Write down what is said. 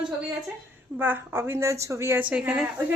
ছবি আছে। বাহ, অবিনদার ছবি আছে এখানে।